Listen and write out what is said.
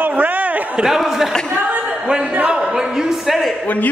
Red! That was when you said it. When you